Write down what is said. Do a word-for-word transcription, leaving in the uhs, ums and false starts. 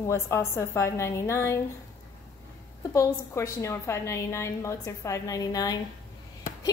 Was also five ninety-nine. The bowls, of course, you know, are five ninety-nine. Mugs are five ninety-nine.